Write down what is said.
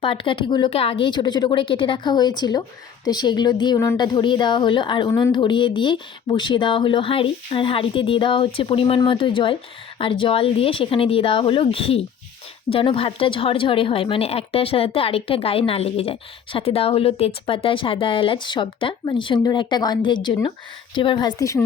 পাটকাঠিগুলোকে আগেই ছোটো ছোটো করে কেটে রাখা হয়েছিল, তো সেগুলো দিয়ে উনুনটা ধরিয়ে দেওয়া হলো। আর উনুন ধরিয়ে দিয়ে বসিয়ে দেওয়া হলো হাঁড়ি। আর হাঁড়িতে দিয়ে দেওয়া হচ্ছে পরিমাণ মতো জল। আর জল দিয়ে সেখানে দিয়ে দেওয়া হলো ঘি, যেন ভাতটা ঝরঝরে হয়, মানে একটার সাথে আরেকটা গায়ে না লেগে যায়। সাথে দেওয়া হলো তেজপাতা, সাদা এলাচ, সবটা মানে সুন্দর একটা গন্ধের জন্য। তো এবার ভাজতে সুন্দর।